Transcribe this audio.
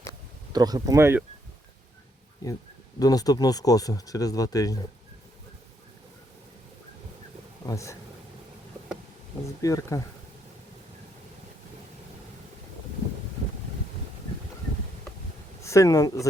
Трохи помию. І до наступного скосу через 2 тижні. Ось. Збірка. Сильно.